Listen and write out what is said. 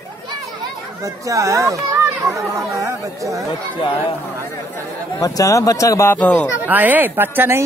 बच्चा है, बड़ा बड़ा ना है, बच्चा है। बच्चा है, बच्चा ना, बच्चा का बाप हो। हाँ, ये बच्चा नहीं।